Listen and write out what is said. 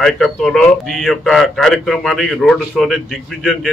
నాయకత్వంలో ఈ యొక్క కార్యక్రమాన్ని, రోడ్డు షోని దిగ్విజయం.